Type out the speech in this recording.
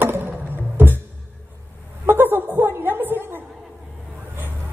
มันก็สมควรอยู่แล้วไม่ใช่หรือไง